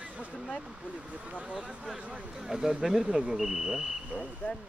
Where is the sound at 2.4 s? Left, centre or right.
Centre.